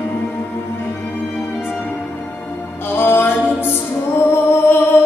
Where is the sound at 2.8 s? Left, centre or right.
Left.